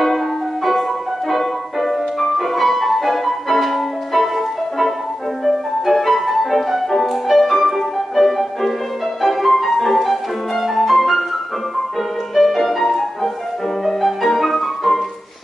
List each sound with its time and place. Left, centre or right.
1.3 s music: centre
12.4 s music: centre